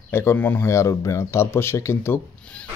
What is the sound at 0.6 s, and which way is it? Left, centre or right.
Speech, left.